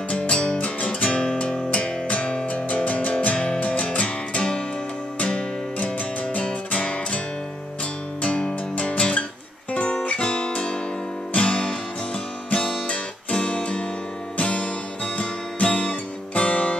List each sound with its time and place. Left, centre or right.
0.1 s music: left
1.7 s music: left
8.2 s music: left
10.0 s guitar: left
11.3 s music: left
12.5 s guitar: left
14.3 s music: left